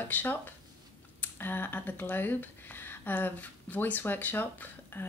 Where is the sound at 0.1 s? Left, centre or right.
Left.